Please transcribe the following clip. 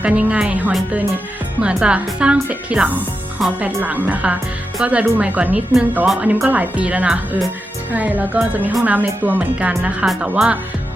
กันยังไงหออินเตอร์เนี่ยเหมือนจะสร้างเสร็จทีหลังหอแฟลตหลังนะคะ ก็จะดูใหม่กว่านิดนึง แต่ว่าอันนี้มันก็หลายปีแล้วนะเออใช่แล้วก็จะมีห้องน้ำในตัวเหมือนกันนะคะ แต่ว่า